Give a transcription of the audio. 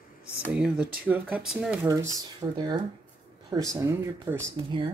So you have the Two of Cups in reverse for their person, your person here.